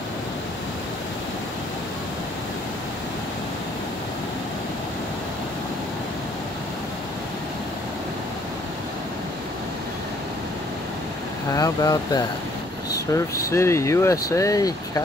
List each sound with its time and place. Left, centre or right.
11.5 s speech: centre